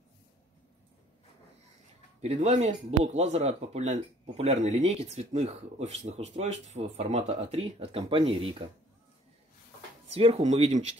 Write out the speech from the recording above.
Перед вами блок лазера от популярной линейки цветных офисных устройств формата А3 от компании Ricoh. Сверху мы видим 4